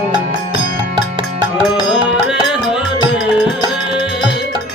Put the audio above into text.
Hare Hare.